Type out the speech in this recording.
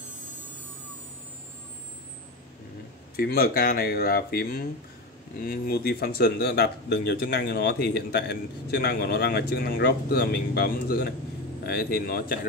Phím MK này là phím multifunction, tức là đặt được nhiều chức năng cho nó. Thì hiện tại chức năng của nó đang là chức năng rock, tức là mình bấm giữ này. Đấy, thì nó chạy.